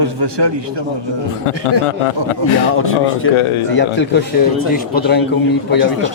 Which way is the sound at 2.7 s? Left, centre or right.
Left.